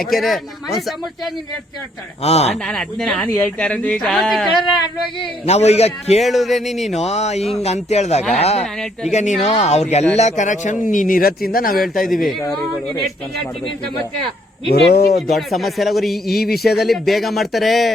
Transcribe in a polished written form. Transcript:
ಯಾಕೆಂದ್ರೆ ಸಮಸ್ಯೆ ನೀನ್ ಹೇಳ್ತಾ ಹೇಳ್ತಾಳೆ. ನಾನು ಅದನ್ನೇ ನಾನು ಹೇಳ್ತಾ ಇರೋದು ಈಗ. ಸಮಸ್ಯೆ ಕೇಳಿದ್ರೆ ಅಲ್ಲೋಗಿ. ನಾವು ಈಗ ಕೇಳಿದ್ರೆ ನೀನು ಹಿಂಗ್ ಅಂತ ಹೇಳ್ದಾಗ, ನಾನು ಹೇಳ್ತಾ ಈಗ ನೀನು ಅವ್ರಿಗೆಲ್ಲ ಕನೆಕ್ಷನ್ ನೀನ್ ಇರೋದ್ರಿಂದ ನಾವ್ ಹೇಳ್ತಾ ಇದೀವಿ. ನೀನ್ ಹೇಳ್ತೀನಿ ಸಮಸ್ಯೆ. ಗುರು, ದೊಡ್ಡ ಸಮಸ್ಯೆ ಅಲ್ಲ ಗುರು, ಈ ವಿಷಯದಲ್ಲಿ ಬೇಗ ಮಾಡ್ತಾರೆ.